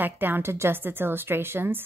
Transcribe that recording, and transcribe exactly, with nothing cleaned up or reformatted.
Back down to just its illustrations.